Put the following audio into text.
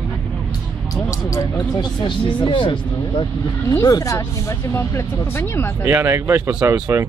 No słuchaj, no coś nie jest, no, tak? Nie strasznie, właśnie, bo on pleców chyba nie ma. Janek, weź pocałuj swoją.